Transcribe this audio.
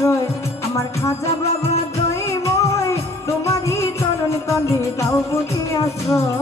আমার খাজা বাবা দয়ময়, তোমারই চরণ তলে দাও বুঝি আশ্রয়।